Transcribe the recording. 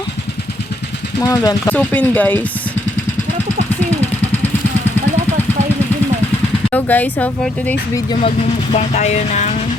Mga ganito. Supin, guys. Para to paksiw. Kala ko pa painugin mo. Hello guys, so for today's video, magmumukbang tayo ng